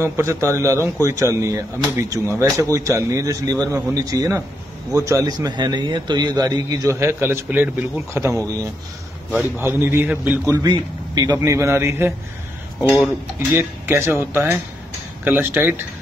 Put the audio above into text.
ऊपर से तार ला रहा हूँ, कोई चाल नहीं है, अब मैं बेचूंगा। वैसे कोई चाल नहीं है, जो इस लीवर में होनी चाहिए ना वो चाल इसमें है नहीं है। तो ये गाड़ी की जो है क्लच प्लेट बिल्कुल खत्म हो गई है, गाड़ी भाग नहीं रही है, बिल्कुल भी पिकअप नहीं बना रही है। और ये कैसे होता है क्लच टाइट?